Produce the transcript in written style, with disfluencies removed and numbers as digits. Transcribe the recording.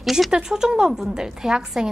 20대 초중반 분들, 대학생.